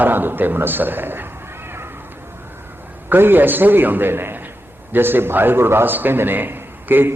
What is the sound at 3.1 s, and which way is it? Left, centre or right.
A man's voice, right.